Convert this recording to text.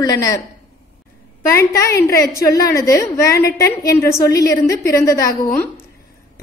உள்ளனர். வாண்டா என்ற சொல்லானது வானட்டன் என்ற சொல்லிலிருந்து பிறந்ததாகவும்.